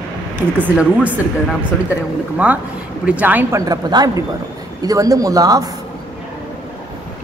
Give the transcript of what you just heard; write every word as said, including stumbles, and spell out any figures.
இதுக்கு சில ரூல்ஸ் இருக்குது, நான் சொல்லித்தரேன் உங்களுக்குமா. இப்படி ஜாயின் பண்ணுறப்ப தான் இப்படி வரும். இது வந்து முலாஃப்.